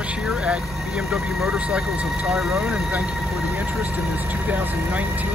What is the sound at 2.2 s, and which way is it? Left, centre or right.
Speech, centre.